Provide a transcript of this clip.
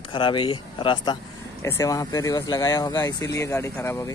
खराब है ये रास्ता, ऐसे वहाँ पे रिवर्स लगाया होगा इसीलिए गाड़ी खराब हो गई।